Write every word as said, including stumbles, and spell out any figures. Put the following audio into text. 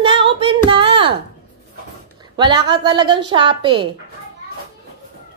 Na, open na. Wala ka talagang Shopee.